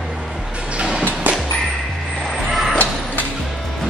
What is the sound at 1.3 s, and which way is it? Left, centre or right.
Music, right.